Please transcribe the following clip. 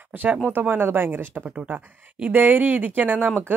പക്ഷേ മൂത്ത മോനത് ഭയങ്കര ഇഷ്ടപ്പെട്ടു കേട്ടോ. ഇതേ രീതിക്ക് തന്നെ നമുക്ക്.